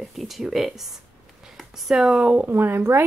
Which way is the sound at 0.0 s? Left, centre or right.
Centre.